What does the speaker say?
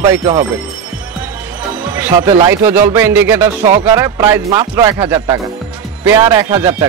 হবে, সাথে লাইটও জ্বলবে ইন্ডিকেটর সহকারে। প্রাইস মাত্র 1000 টাকা, পেয়ার 1000 টাকা।